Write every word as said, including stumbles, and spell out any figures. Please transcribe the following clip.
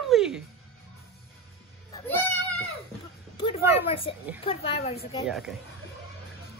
Put fireworks. Put fireworks, okay? Yeah, okay.